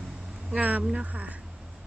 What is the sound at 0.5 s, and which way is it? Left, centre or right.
Speech, right.